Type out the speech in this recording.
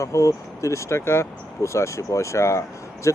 সহ 30 টাকা 85 পয়সা। যে।